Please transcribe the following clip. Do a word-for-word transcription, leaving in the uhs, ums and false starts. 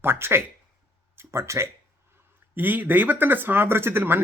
പക്ഷേ പക്ഷേ ഈ ദൈവത്തിന്റെ സാദൃശ്യത്തിൽ മനുഷ്യൻ.